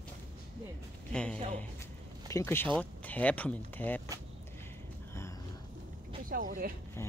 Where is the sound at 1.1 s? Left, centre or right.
Centre.